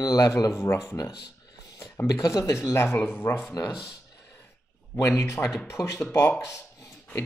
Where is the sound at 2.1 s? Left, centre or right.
Left.